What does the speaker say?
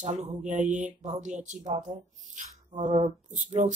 चालू हो गया है, ये बहुत ही अच्छी बात है। और उस ब्लॉग।